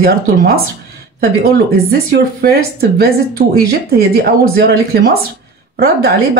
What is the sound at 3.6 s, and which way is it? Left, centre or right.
Speech, right.